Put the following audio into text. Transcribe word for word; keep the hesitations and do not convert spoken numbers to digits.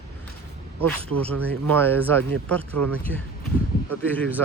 Обслужений, має задні парктроники, обігрів.